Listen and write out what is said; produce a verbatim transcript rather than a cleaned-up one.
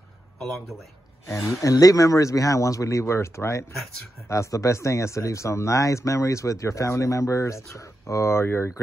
along the way. And, and leave memories behind once we leave Earth, right? That's right. That's the best thing, is to leave some nice memories with your family That's right. members That's right. or your